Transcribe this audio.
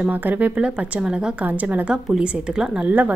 கருவேப்பிலை, பச்சை மிளகா, காஞ்ச மிளகா, புளி சேர்த்துக்கலாம். நல்லா.